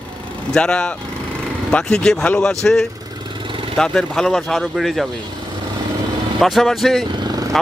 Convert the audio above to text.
যারা পাখিকে ভালোবাসে তাদের ভালোবাসা আরও বেড়ে যাবে। পাশাপাশি।